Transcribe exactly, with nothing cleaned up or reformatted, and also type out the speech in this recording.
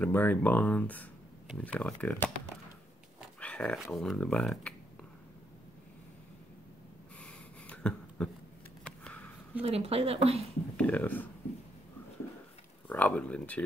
The Barry Bonds. He's got like a hat on in the back. You let him play that way? I guess. Robin Ventura.